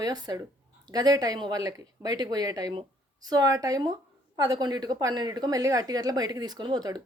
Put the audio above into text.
వస్తాడు. గదే టైము వాళ్ళకి బయటికి పోయే టైము. సో ఆ టైము 11ంటికో 12ంటికో మెల్లిగా అట్టిగట్ల బయటికి తీసుకొని పోతాడు.